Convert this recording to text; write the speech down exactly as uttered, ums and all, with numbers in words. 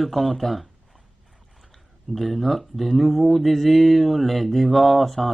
Content. De, no- de nouveaux désirs les dévorent sans.